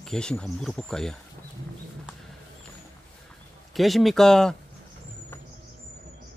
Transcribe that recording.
계신가 한번 물어볼까, 예. 계십니까?